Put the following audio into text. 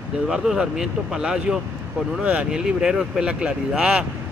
De Eduardo Sarmiento Palacio con uno de Daniel Libreros, pues La Claridad.